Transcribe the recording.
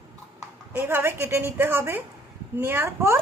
এইভাবে কেটে নিতে হবে। নেওয়ার পর।